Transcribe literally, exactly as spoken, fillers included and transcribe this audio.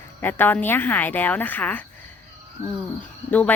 แต่ตอนนี้หายแล้วนะคะ อืมดูใบ